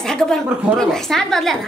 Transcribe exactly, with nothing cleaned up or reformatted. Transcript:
Hagaban. Marka horeba. Xisaab baad leedahay.